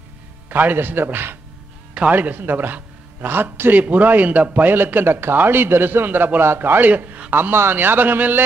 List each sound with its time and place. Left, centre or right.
0.5 s a man's voice: right
3.7 s a man's voice: right
7.3 s a man's voice: right